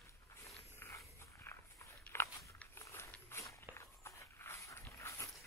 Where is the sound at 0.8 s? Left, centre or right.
Left.